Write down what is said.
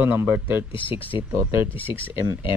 Number 36 ito, 36 mm.